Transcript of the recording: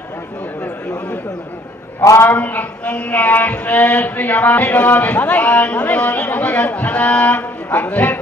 ఓం అస్మిన్ రాష్ట్రే శ్రియమాహిలో విశ్వాంజోనిముపగచ్చత.